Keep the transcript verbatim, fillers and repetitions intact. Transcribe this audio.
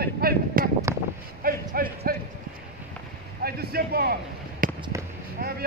Hey, hey, hey, hey, hey. Hey, deuxième.